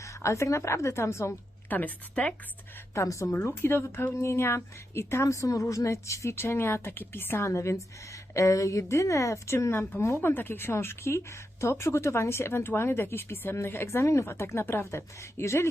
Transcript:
Ale tak naprawdę tam jest tekst, tam są luki do wypełnienia i tam są różne ćwiczenia takie pisane, więc jedyne, w czym nam pomogą takie książki, to przygotowanie się ewentualnie do jakichś pisemnych egzaminów, a tak naprawdę, jeżeli